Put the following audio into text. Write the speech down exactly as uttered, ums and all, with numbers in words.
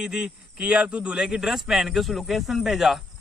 थी कि यार तू दूल्हे की ड्रेस पहन के उस लोकेशन पे जा।